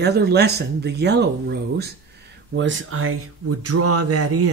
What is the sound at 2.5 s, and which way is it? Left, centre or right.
Speech, right.